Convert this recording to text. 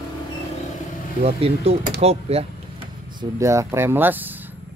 Dua pintu coupe ya. Sudah frameless.